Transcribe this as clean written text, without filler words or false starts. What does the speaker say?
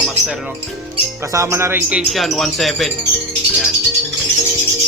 Master, no? Kasama na rin cage yan, 1.7. Yan.